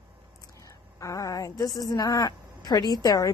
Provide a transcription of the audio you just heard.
This is not pretty therapy.